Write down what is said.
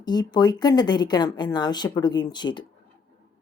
ഈ പൊയ്ക്കണ്ണ് ധരിക്കണം എന്നാവശ്യപ്പെടുകയും ചെയ്തു.